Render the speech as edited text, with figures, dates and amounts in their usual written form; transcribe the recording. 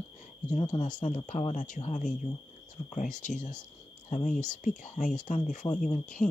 You do not understand the power that you have in you through Christ Jesus. And when you speak and you stand before even kings,